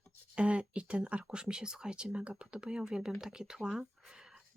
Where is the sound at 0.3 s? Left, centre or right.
Right.